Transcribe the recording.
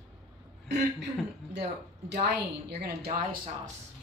The dyeing, you're going to dye sauce.